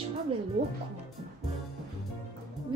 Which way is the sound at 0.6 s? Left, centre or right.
Right.